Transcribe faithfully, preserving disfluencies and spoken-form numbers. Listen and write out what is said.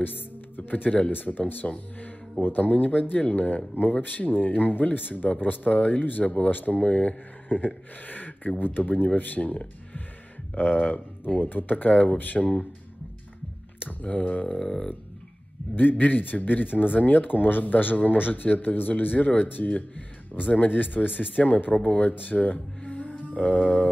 Есть потерялись в этом всем. Вот, а мы не отдельные, мы в общине, и мы были всегда, просто иллюзия была, что мы как будто бы не в общине. А, вот, вот такая, в общем, э, берите, берите на заметку, может, даже вы можете это визуализировать и, взаимодействуя с системой, пробовать э,